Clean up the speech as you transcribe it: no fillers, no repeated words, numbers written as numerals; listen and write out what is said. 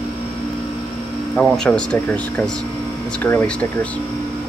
I won't show the stickers because it's girly stickers.